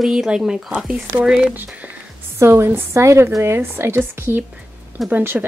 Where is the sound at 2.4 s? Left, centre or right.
Right.